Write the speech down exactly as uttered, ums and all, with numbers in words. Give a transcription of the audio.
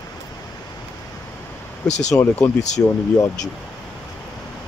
Queste sono le condizioni di oggi.